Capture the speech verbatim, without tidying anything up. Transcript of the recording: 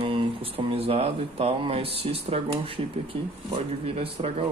Um customizado e tal, mas se estragou um chip aqui, pode vir a estragar.